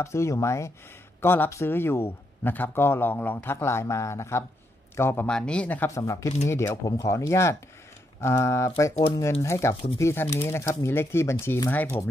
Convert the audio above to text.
รับซื้ออยู่ไหมก็รับซื้ออยู่นะครับก็ลองทักไลน์มานะครับก็ประมาณนี้นะครับสำหรับคลิปนี้เดี๋ยวผมขออนุญาต ไปโอนเงินให้กับคุณพี่ท่านนี้นะครับมีเลขที่บัญชีมาให้ผม